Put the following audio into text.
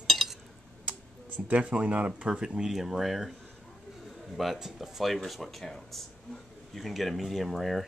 It's definitely not a perfect medium rare, but the flavor's what counts. You can get a medium rare.